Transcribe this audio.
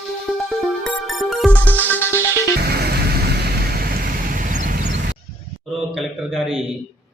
గౌరవ కలెక్టర్ గారి.